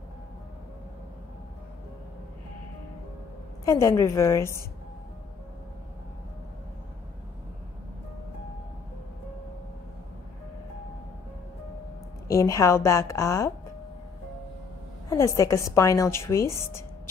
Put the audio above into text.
And then reverse. Inhale back up. And let's take a spinal twist.